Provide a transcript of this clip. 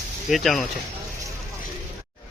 વેચાણો છે.